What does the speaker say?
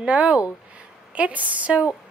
No, it's so